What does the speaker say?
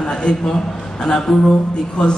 Egbon, an Aburo, a cousin.